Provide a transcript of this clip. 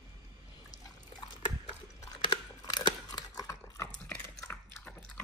(no speech)